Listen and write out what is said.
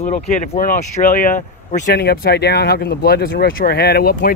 Little kid, if we're in Australia, we're standing upside down, how come the blood doesn't rush to our head? At what point